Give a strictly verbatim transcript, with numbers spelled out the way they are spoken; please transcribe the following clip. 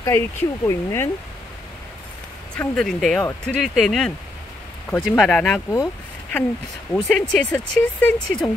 가까이 키우고 있는 창들인데요. 드릴 때는 거짓말 안 하고 한 오 센티미터에서 칠 센티미터 정도.